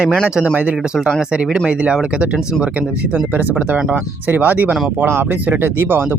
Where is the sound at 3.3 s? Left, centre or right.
Right.